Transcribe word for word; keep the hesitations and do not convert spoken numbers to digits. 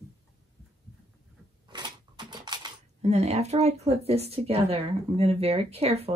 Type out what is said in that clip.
And then after I clip this together, I'm gonna very carefully